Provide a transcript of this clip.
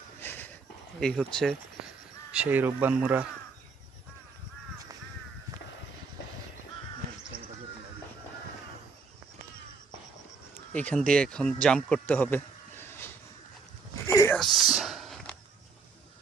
এই হচ্ছে সেই রূপবান মুড়া। এইখান দিয়ে এখন জাম্প করতে হবে। Yes.